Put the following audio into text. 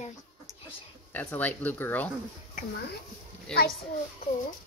That's a light blue girl. Come on. Light blue girl.